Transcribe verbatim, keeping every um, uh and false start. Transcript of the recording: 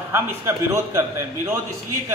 हम इसका विरोध करते हैं। विरोध इसलिए।